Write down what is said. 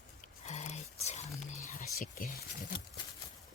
아이 참네, 아쉽게.